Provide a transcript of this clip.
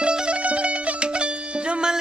जो।